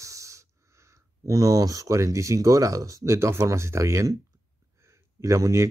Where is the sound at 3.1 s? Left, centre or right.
Right.